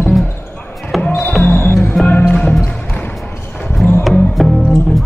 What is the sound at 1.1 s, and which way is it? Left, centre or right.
Music, left.